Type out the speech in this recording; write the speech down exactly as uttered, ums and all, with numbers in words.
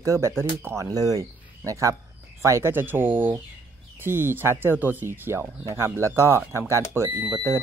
เกอร์แบตเตอรี่ก่อนเลยนะครับ ไฟก็จะโชว์ ที่ charger ตัวสีเขียวนะครับ แล้วก็ทำการเปิดอินเวอร์เตอร์